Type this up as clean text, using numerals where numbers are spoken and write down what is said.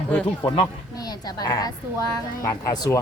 ำเภอทุ่งฝนเนาะ แม่จะบ้านท่าซวง บ้านท่าซวง